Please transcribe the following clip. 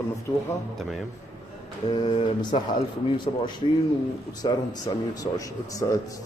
المفتوحة. تمام. مساحة 1127 وسعرهم 929.